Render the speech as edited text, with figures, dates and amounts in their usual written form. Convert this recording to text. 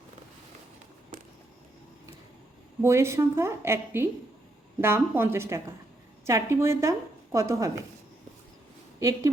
বইয়ের সংখ্যা একটি, দাম 50 টাকা। চারটি বইয়ের দাম কত হবে? একটি।